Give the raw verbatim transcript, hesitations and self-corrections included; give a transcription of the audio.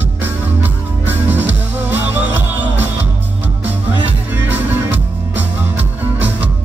Whenever I'm alone with you.